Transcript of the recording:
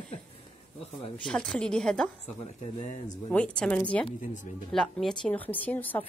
واخا. شحال تخلي لي هذا؟ صافي، ثمن زوين. oui، ثمن مزيان. 270 درهم. لا، 250 وصافي.